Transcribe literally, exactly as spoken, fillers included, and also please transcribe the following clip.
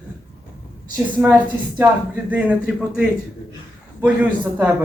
Чи смерті стяг блідий не тріпотить? Боюсь за тебе.